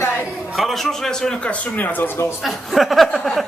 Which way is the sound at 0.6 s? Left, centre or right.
Centre.